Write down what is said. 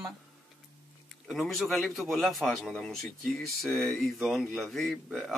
Νομίζω καλύπτω πολλά φάσματα μουσικής, ειδών, δηλαδή.